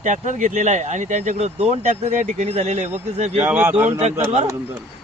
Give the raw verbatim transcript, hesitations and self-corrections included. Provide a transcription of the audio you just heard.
Tractor घेतलेला आहे आणि त्यांच्याकडे दोन ट्रॅक्टर या ठिकाणी झालेले आहे. वकील साहेब, एक नाही, दोन ट्रॅक्टर. अभिनंदन.